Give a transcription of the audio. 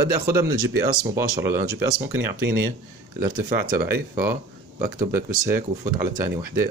بدي اخذها من ال GPS مباشرة، لأن ال GPS ممكن يعطيني الارتفاع تبعي، فبكتب بس هيك وبفوت على ثاني وحده.